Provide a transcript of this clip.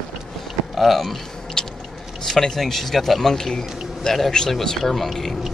It's a funny thing, she's got that monkey. That actually was her monkey.